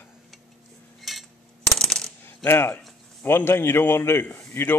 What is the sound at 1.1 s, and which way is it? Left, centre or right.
Cutlery, centre.